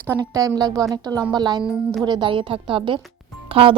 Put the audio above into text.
অনেক টাইম লাগবে, অনেকটা লম্বা লাইন ধরে দাঁড়িয়ে থাকতে হবে। খাওয়া।